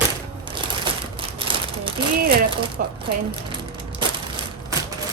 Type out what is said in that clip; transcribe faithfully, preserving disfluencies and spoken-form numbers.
Jadi Rara top upkan.